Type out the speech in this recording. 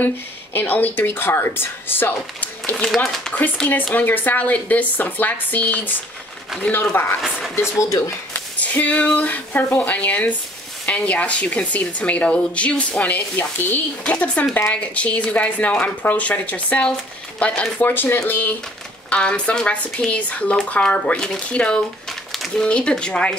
And only 3 carbs. So if you want crispiness on your salad, this, some flax seeds, you know the vibes. This will do. 2 purple onions. And yes, you can see the tomato juice on it. Yucky. Picked up some bag cheese. You guys know I'm pro shred it yourself, but unfortunately, some recipes, low carb or even keto, you need the dry